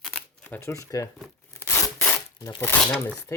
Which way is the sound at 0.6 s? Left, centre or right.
Left.